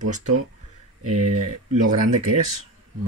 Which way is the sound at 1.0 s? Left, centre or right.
Right.